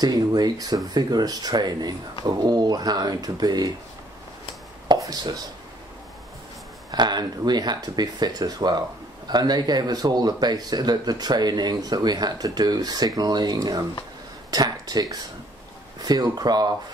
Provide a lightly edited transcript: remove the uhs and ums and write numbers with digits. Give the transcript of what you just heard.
16 weeks of vigorous training of all having to be officers, and we had to be fit as well. And they gave us all the basic, the trainings that we had to do, signalling, tactics, fieldcraft.